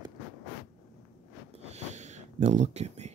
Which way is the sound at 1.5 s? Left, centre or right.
Right.